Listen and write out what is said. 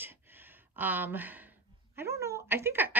I don't know. I think I